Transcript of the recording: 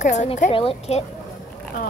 It's an acrylic kit.